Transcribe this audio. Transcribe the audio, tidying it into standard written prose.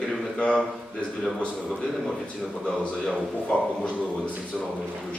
Керівника десь біля 8 години ми офіційно подали заяву по факту можливого несанкціонованого включення.